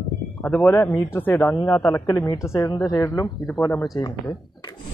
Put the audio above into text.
അതുപോലെ metre side, അങ്ങ് ആ തലക്കൽ മീറ്റർ സൈഡിന്റെ സൈഡിലും ഇതുപോലെ നമ്മൾ ചെയ്യുന്നുണ്ട്.